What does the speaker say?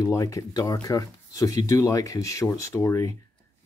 Like it darker. So if you do like his short story,